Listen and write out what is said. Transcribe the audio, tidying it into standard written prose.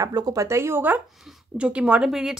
आप लोग को पता ही होगा, जो कि मॉडर्न पीरियड।